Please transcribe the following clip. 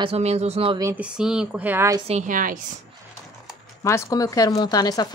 Mais ou menos uns R$ 95, R$ 100. Mas como eu quero montar nessa